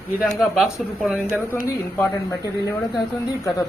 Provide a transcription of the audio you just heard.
ఈ విధంగా బాక్స్ రూపంలో జరుగుతుంది. ఇంపార్టెంట్ మెటీరియల్ ఇవ్వడం జరుగుతుంది. గత.